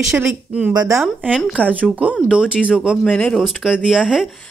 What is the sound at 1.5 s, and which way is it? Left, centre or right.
Speech, right.